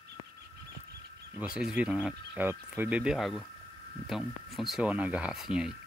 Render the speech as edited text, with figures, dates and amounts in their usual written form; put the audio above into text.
E vocês viram, né? Ela foi beber água. Então funciona a garrafinha aí.